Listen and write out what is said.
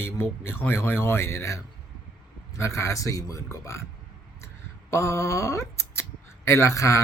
มุกนี่ห้อยห้อยห้อยเนี่ยนะครับ ราคา40,000กว่าบาท ป๊อด ไอราคา